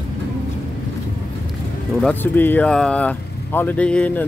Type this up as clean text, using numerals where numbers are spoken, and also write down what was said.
So that should be Holiday Inn.